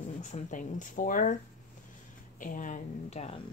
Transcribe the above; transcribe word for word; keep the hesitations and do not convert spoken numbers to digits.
Some things for, and um,